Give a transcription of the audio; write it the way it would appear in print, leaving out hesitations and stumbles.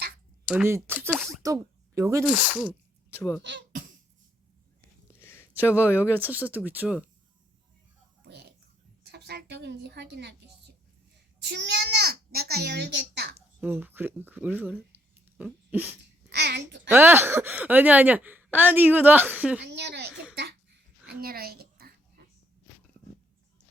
아니, 찹쌀떡 여기도 있어. 저봐. 저봐, 여기가 찹쌀떡 있죠? 뭐야 이거? 찹쌀떡인지 확인하겠어. 주면은 내가 열겠다. 어, 그래, 그래, 그래. 아니 안 아, 아니야, 아니야. 아니, 이거 나. 안 열어야겠다. 안 열어야겠다.